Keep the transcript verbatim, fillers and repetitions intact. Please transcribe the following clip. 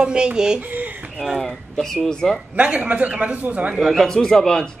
Komeye. Ah, ndasuhuza. Nanjye kamaze kamaze suhuza abandi bantu. Reka nsuhuze abandi.